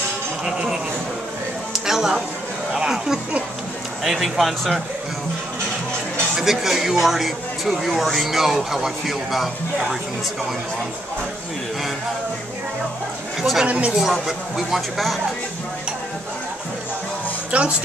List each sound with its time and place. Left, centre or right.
0.5 s speech: centre
1.7 s music: centre
2.7 s speech: centre
6.3 s speech: centre
13.7 s speech: right
13.9 s speech: centre
17.5 s speech: right